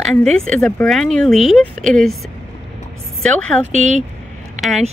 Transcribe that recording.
And this is a brand new leaf. It is so healthy. And